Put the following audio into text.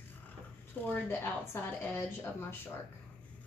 toward the outside edge of my shark.